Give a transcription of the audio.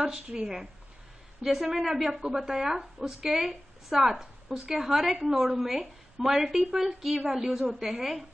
Search tree है। जैसे मैंने अभी आपको बताया, उसके साथ उसके हर एक नोड में मल्टीपल की वैल्यूज होते हैं।